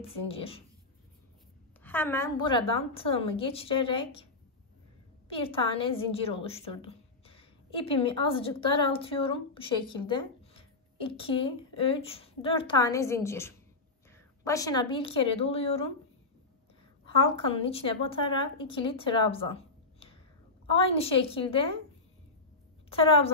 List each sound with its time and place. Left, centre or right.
0.1 s a woman's voice: centre
1.8 s a woman's voice: centre
5.3 s a woman's voice: centre
17.0 s a woman's voice: centre
22.8 s a woman's voice: centre